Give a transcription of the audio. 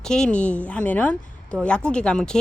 개미 하면은 또 약국에 가면.